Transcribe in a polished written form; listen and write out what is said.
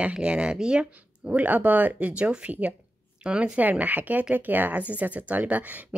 الينابيع والآبار الجوفية. ومثل ما حكيت لك يا عزيزتي الطالبة.